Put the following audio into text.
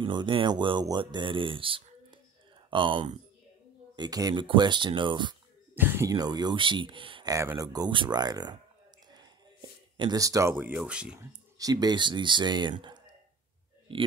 You know damn well what that is. It came the question of, you know, Yoshi having a ghostwriter. And let's start with Yoshi. She basically saying, you